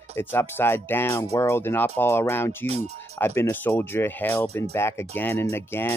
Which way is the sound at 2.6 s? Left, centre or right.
Right.